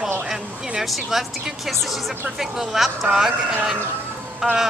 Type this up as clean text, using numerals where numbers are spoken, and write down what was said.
And, you know, she loves to give kisses. She's a perfect little lap dog. And